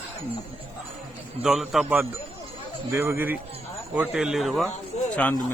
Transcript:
Daulatabad Devagiri ಕೋಟೆಯಲ್ಲಿರುವ Chand.